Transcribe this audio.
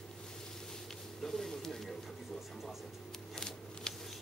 落雷の被害に遭う確率は3%。